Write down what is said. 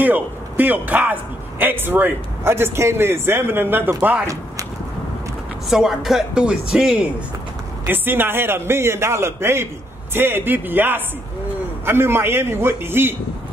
Bill Cosby, X-ray. I just came to examine another body. So I cut through his jeans and seen I had $1 million baby, Ted DiBiase. I'm in Miami with the Heat.